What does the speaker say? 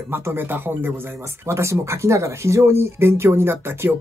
まとめた本でございます。私も書きながら非常に勉強になった記憶。